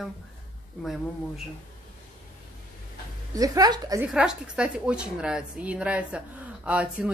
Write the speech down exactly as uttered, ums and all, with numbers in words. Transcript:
Моему мужу. Зихрашка, а Зихрашке, кстати, очень нравится. Ей нравится а, тянуть.